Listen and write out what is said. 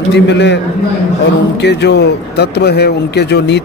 मिले और उनके जो तत्व है, उनके जो नीति।